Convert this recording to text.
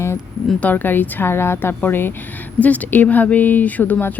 তরকারি ছাড়া, তারপরে জাস্ট এভাবেই শুধুমাত্র।